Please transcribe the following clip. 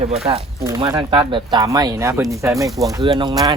บ่ตะปูมาทางตัดแบบตามไม้นะ เพิ่นสิใช้ไม้กวางคือน้องนา